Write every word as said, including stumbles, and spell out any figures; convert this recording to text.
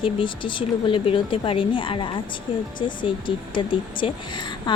বৃষ্টি ছিল বলে বেরোতে পারিনি, আর আজকে হচ্ছে সেই ট্রিটটা দিচ্ছে।